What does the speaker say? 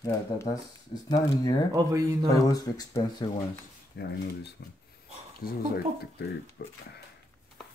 Yeah, that's it's not in here. Oh, but you know. But it was expensive ones. Yeah, I know this one. This was like the 30, but.